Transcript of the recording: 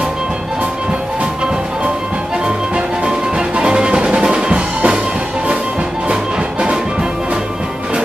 (no speech)